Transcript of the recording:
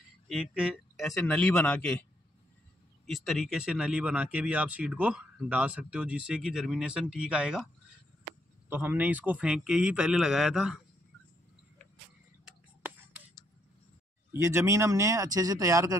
एक ऐसे नली बना के, इस तरीके से नली बना के भी आप सीड को डाल सकते हो, जिससे कि जर्मिनेशन ठीक आएगा। तो हमने इसको फेंक के ही पहले लगाया था। ये ज़मीन हमने अच्छे से तैयार कर।